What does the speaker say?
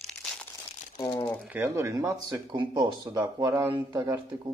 Ok, allora il mazzo è composto da 40 carte.